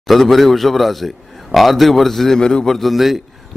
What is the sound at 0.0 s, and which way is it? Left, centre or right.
A man's voice, centre.